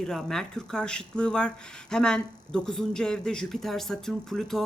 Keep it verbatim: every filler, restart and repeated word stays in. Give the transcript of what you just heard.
Merkür karşıtlığı var. Hemen dokuzuncu evde Jüpiter, Satürn, Plüto.